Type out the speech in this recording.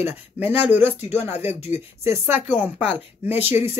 Maintenant, le reste, tu donnes avec Dieu. C'est ça qu'on parle. Mais chérie,